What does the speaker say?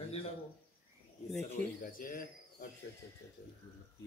देखिए। अच्छा।